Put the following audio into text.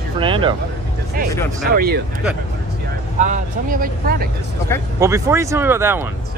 Fernando. Hey, how are you? Good. Tell me about your product. Okay. Well, before you tell me about that one,